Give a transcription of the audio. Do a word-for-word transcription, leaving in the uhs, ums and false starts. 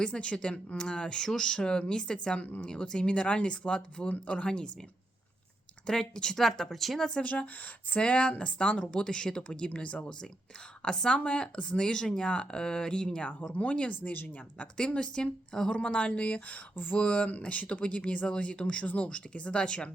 Визначити, що ж міститься оцей мінеральний склад в організмі. Третя, четверта причина це вже це стан роботи щитоподібної залози, а саме зниження рівня гормонів, зниження активності гормональної в щитоподібній залозі, тому що, знову ж таки, задача